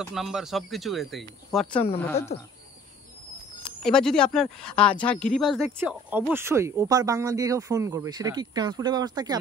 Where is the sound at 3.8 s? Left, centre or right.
Centre.